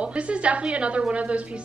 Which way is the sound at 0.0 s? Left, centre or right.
Right.